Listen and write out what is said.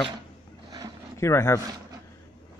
Here I have